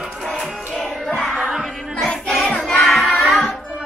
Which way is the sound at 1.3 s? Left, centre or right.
Centre.